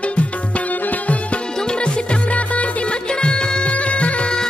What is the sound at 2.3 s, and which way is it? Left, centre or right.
Music, left.